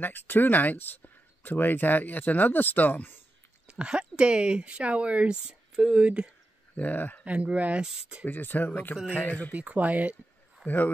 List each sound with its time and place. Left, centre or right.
0.0 s speech: left
3.6 s speech: centre
6.7 s speech: left
7.2 s speech: right
7.8 s speech: centre
8.3 s speech: left
9.5 s speech: right
10.6 s a man's voice: left